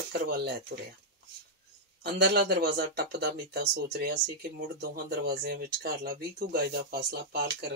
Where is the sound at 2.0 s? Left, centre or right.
Right.